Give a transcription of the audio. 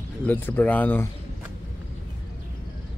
Luther Verano.